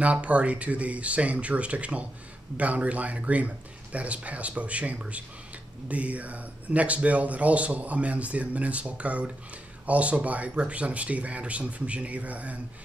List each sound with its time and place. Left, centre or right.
0.0 s speech: right